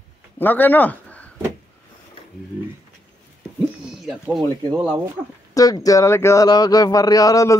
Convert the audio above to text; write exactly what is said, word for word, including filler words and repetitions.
No que no. Mira cómo le quedó la boca. Chucha, ahora le quedó la boca de para arriba, ahora no.